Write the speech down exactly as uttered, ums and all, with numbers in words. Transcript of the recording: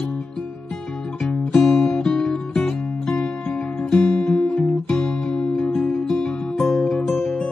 (no speech)